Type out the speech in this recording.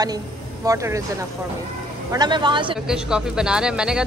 पानी, water is enough for me, वरना मैं वहाँ से टर्किश कॉफ़ी बना रहे हैं। मैंने कहा।